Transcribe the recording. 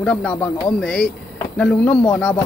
Lungdamna bang om ei, na lungnop mawhna bang.